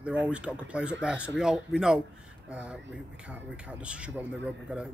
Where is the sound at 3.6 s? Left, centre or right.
Centre.